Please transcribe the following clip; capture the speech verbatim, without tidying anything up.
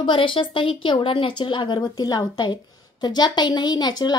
बऱ्याचशाच ताई केवडा नॅचरल अगरबत्ती लावतायत, तर ज्या ताईंनाही नॅचरल.